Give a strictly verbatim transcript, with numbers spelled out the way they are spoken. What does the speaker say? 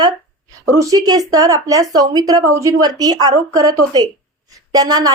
ऋषिकेश तर आपल्या सौमित्र भाऊजींवरती आरोप करत होते. त्यांना.